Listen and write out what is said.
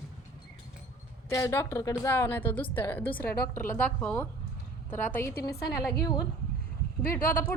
त्या डॉक्टरकडे जावं, नाही तर दुसऱ्या दुसऱ्या डॉक्टरला दाखवावं. तर आता इथे मी सण्याला घेऊन भेटू आता पुढे.